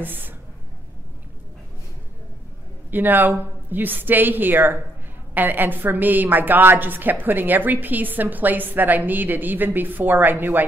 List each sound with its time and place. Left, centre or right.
0.0 s a woman's voice: right
2.9 s a woman's voice: right